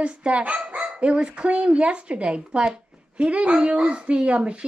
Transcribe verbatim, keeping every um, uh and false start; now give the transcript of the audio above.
That it was clean yesterday, but he didn't use the uh, machine.